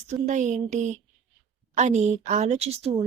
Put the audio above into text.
వస్తుందా ఏంటి అని ఆలోచిస్తూ.